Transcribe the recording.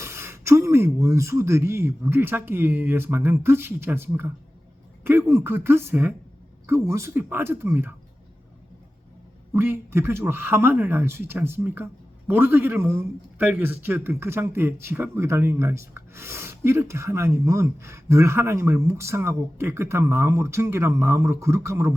주님의 원수들이 우리를 잡기 위해서 만든 덫이 있지 않습니까? 결국은 그 덫에 그 원수들이 빠져듭니다. 우리 대표적으로 하만을 알 수 있지 않습니까? 모르드개를 몽달기 위해서 지었던 그 장대에 지가 목에 달리는 거 아니습니까? 이렇게 하나님은 늘 하나님을 묵상하고 깨끗한 마음으로, 정결한 마음으로, 거룩함으로.